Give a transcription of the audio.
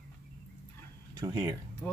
To here.